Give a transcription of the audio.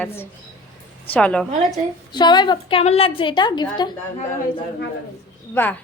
চলো। সবাই কেমন লাগছে এটা গিফটটা? বাহ।